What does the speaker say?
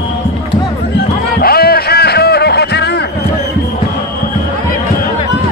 Allez, gilets jaunes, on continue.